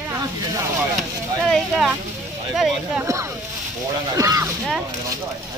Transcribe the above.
这里一个，这里一个。来。